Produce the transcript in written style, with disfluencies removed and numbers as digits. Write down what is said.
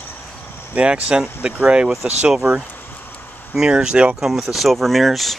The accent, the gray with the silver mirrors, they all come with the silver mirrors.